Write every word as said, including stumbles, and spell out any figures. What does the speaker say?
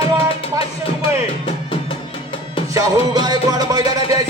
पाचशे रुपये. शाहू गायकवाड मैदानात यायचे.